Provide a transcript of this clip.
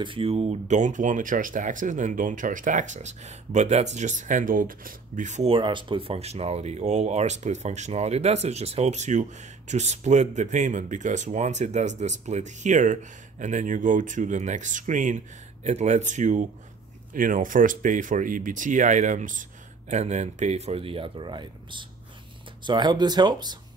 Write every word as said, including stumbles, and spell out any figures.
If you don't want to charge taxes, then don't charge taxes. But that's just handled before R-Split functionality. All R-Split functionality does is just helps you to split the payment, because once it does the split here and then you go to the next screen, it lets you, you know, first pay for E B T items and then pay for the other items. So I hope this helps.